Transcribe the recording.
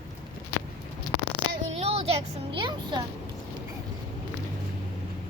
Sen ünlü olacaksın, biliyor musun?